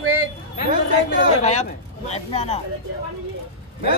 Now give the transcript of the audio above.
भाई आप लेफ्ट में आना।